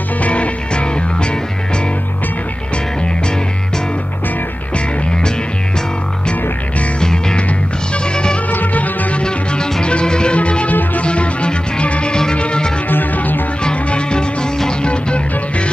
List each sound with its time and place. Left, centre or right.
0.2 s music: left
7.0 s music: centre
8.5 s music: left
9.2 s music: left
12.8 s music: left
13.7 s music: left